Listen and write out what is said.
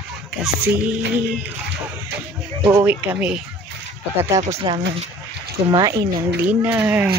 Kasi uuwi kami pagkatapos namin kumain ng dinner.